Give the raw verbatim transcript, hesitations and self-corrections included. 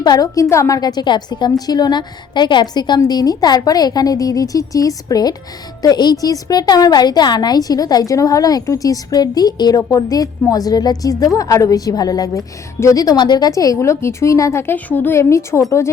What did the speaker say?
পারো, কিন্তু আমার কাছে ক্যাপসিকাম ছিল না, তাই ক্যাপসিকাম দিইনি। তারপরে এখানে দিয়ে দিচ্ছি চিজ স্প্রেড। তো এই চিজ স্প্রেডটা আমার বাড়িতে আনাই ছিল, তাই জন্য ভাবলাম একটু চিজ স্প্রেড দিই, এর ওপর দিয়ে মজরেলা চিজ দেবো, আরও বেশি ভালো লাগবে। যদি তোমাদের কাছে এগুলো কিছুই না থাকে, শুধু এমনি ছোটো যে।